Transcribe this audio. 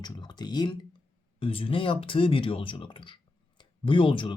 Yolculuk değil, özüne yaptığı bir yolculuktur. Bu yolculuk.